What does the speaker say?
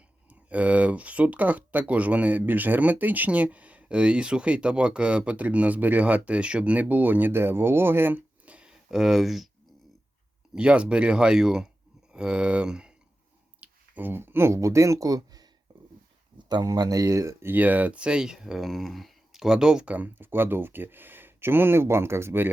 В судках також вони більш герметичні, і сухий табак потрібно зберігати, щоб не було ніде вологи. Я зберігаю ну, в будинку. Там в мене є цей кладовка, в кладовці. Чому не в банках зберігаю?